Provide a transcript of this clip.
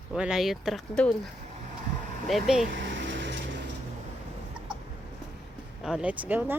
Wala yung truck dun. Bebe. Oh, let's go na.